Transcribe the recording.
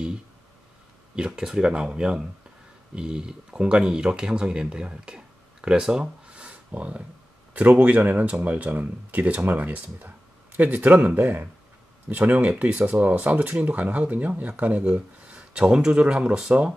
이렇게 소리가 나오면 이 공간이 이렇게 형성이 된대요. 이렇게. 그래서 들어보기 전에는 정말 저는 기대 정말 많이 했습니다. 그래서 들었는데 전용 앱도 있어서 사운드 튜닝도 가능하거든요. 약간의 그 저음 조절을 함으로써.